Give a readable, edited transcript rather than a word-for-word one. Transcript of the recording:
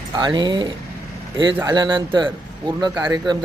आणि हे झाल्यानंतर पूर्ण कार्यक्रम.